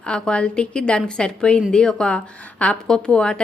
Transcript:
ఆ క్వాలిటీకి దానికి సరిపోయింది. ఒక half cup water.